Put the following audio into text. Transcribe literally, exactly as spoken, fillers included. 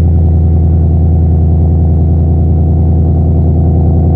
(no speech)